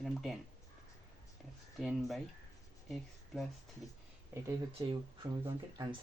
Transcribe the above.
দিলাম 10 10 by x plus 3। এটাই হচ্ছে এই সমীকরণটির অ্যান্সার।